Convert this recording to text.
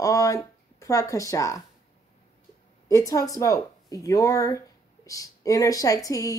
On Prakasha. It talks about your inner Shakti.